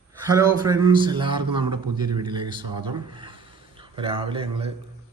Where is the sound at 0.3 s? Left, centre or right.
Centre.